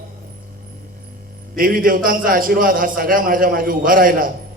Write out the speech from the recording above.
देवी देवतांचा आशीर्वाद हा सगळ्या माझ्या मागे उभा राहिला.